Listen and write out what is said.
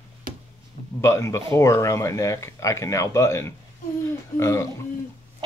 Button before around my neck, I can now button.